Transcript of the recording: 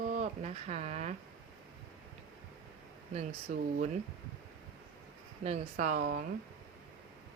อบนะคะ 10 12